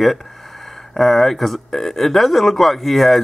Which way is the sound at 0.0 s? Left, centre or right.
Centre.